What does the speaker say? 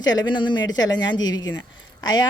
ചിലവിനൊന്നും മേടിച്ചല്ല ഞാൻ ജീവിക്കുന്നത്. അയാൾ.